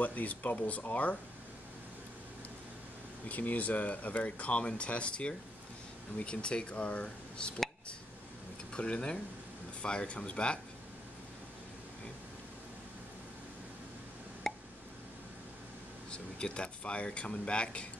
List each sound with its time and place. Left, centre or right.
0.0 s speech: left
3.3 s speech: left
8.7 s speech: left
14.5 s a sound: centre
16.1 s speech: centre